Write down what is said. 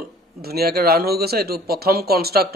ধুনীয়াকৈ ৰান হৈ গৈছে। এইটো প্ৰথম কনষ্ট্ৰাক্টৰ।